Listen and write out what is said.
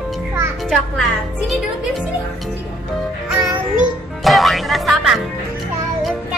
Coklat. Sini dulu, pilih sini. Sini. Ani. Rasa apa?